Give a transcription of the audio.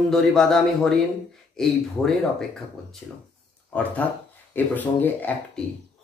সুন্দরী বাদামি হরিণ এই ভোরের অপেক্ষা করছিল। অর্থাৎ এ প্রসঙ্গে একটি।